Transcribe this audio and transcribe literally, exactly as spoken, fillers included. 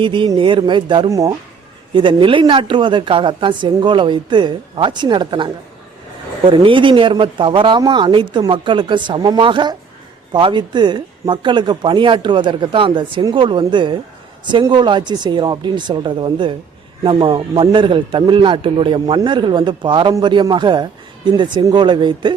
நீதி, நேர்மை, தர்மம் இதை நிலைநாட்டுவதற்காகத்தான் செங்கோலை வைத்து ஆட்சி நடத்தினாங்க. ஒரு நீதி நேர்மை தவறாமல் அனைத்து மக்களுக்கும் சமமாக பாவித்து மக்களுக்கு பணியாற்றுவதற்கு தான் அந்த செங்கோல் வந்து செங்கோல் ஆட்சி செய்கிறோம் அப்படின்னு சொல்கிறது வந்து நம்ம மன்னர்கள், தமிழ்நாட்டினுடைய மன்னர்கள் வந்து பாரம்பரியமாக இந்த செங்கோலை வைத்து.